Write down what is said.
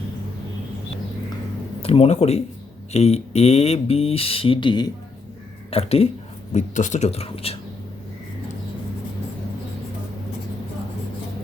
তাহলে মনে করি এই ABCD একটি বৃত্তস্থ চতুর্ভুজ।